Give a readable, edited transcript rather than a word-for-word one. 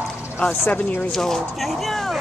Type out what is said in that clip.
7 years old. I know.